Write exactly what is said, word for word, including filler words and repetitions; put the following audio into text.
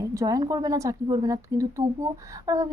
Join করবে না, চাকরি করবে না, কিন্তু তবুও ওরা ভাবে।